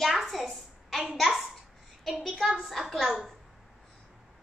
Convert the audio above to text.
Gases and dust, it becomes a cloud.